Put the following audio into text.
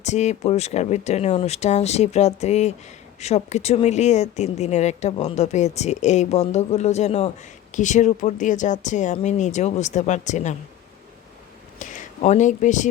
পুরস্কার বিতরণী অনুষ্ঠান, শিবরাত্রি, সব কিছু মিলিয়ে 3 দিনের একটা বন্ধ পেয়েছি। এই বন্ধগুলো যেন কিসের উপর দিয়ে যাচ্ছে আমি নিজেও বুঝতে পারছি না। অনেক বেশি।